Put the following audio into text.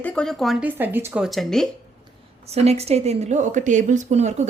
అయితే కొంచెం quantities తగ్గించుకోవచ్చండి. So next అయితే ఇందులో 1 టేబుల్ స్పూన్ వరకు.